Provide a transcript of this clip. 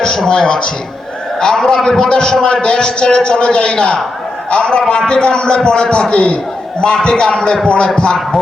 সময় আছি। আমরা বিপদের সময় দেশ ছেড়ে চলে যাই না, আমরা মাটি কামড়ে পড়ে থাকি, মাটি কামড়ে পড়ে থাকবো।